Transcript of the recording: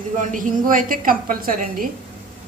ఇదిగోండి, హింగు అయితే కంపల్సరీ అండి.